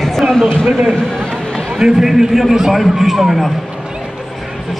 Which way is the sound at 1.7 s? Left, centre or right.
Centre.